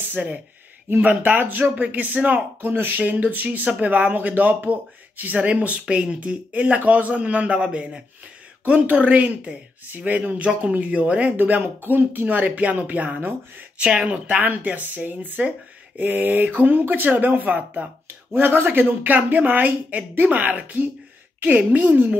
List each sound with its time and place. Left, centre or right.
0.1 s speech: right
18.0 s speech: right